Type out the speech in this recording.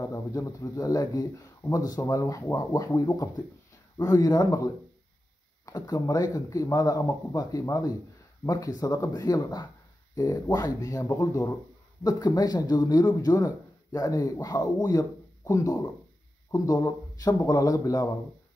Dhaafo, Jannatul Allah geeye. Ummadda Soomaaliya wax weyn u qabtay. Wuxuu yidhi, han maqle, dadka Maraykanka ka imaada ama qurbaha ka imaadaya, markii sadaqa bixiya la dhaha, waxay bixiyaan $100. Dadka meeshan jooga, Nairobi joogna, yani waxaa ugu yar $1000, $1000, 500 laga bilaabaa.